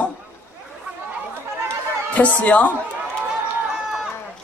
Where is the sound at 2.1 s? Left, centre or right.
Left.